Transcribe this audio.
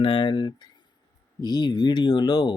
ఈ వీడియోలో.